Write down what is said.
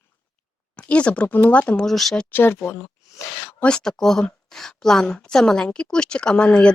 І запропонувати можу ще червону. Ось такого плану. Це маленький кущик, а в мене є.